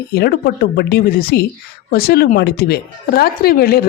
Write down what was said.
ಎರಡು ಪಟ್ಟು ಬಡ್ಡಿ ವಿಧಿಸಿ ವಸೂಲಿ ಮಾಡುತ್ತಿವೆ. ರಾತ್ರಿ ವೇಳೆ.